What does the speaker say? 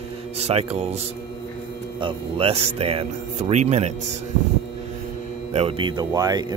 Cycles of less than 3 minutes. That would be the Y.